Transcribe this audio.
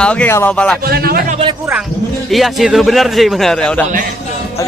Oke, nggak apa-apa lah. Boleh nawar, nggak boleh kurang. Iya sih, itu benar sih, benar ya udah.